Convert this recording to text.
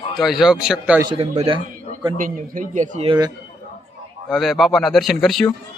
તો જગ શકતા હશે તમે બધા. કન્ટિન્યુ થઈ ગયા છીએ. હવે બાપાના દર્શન કરશું.